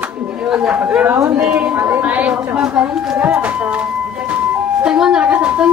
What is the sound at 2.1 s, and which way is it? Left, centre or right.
Speech, right.